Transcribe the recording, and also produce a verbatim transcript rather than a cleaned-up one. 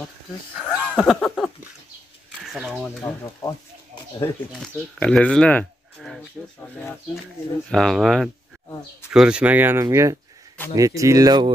Assalomu alaykum. Qalaysizlar? Rahmat. Ko'rishmaganimga necha yillar.